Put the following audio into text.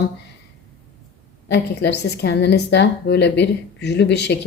Erkekler, siz kendiniz de böyle bir güçlü bir şekilde.